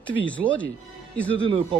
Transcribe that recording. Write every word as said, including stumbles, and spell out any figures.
Твій злодій із людиною.